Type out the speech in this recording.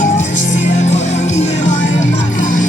Якої немає.